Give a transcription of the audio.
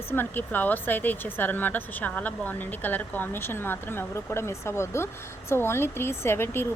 మనకి ఫ్లవర్స్ అయితే ఇచ్చేసారనమాట. సో చాలా బాగుందండి కలర్ కాంబినేషన్ మాత్రం ఎవరు కూడా మిస్ అవ్వద్దు. So only 370.